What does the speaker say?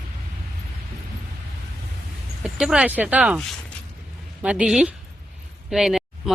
ഒറ്റ പ്രാവശ്യം കേട്ടോ മതി. വൈകുന്നേരം.